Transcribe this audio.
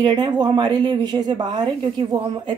है वो हमारे लिए विषय से बाहर है, क्योंकि वो हम।